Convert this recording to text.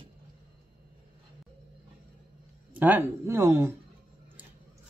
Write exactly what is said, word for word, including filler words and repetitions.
Đấy, nhung.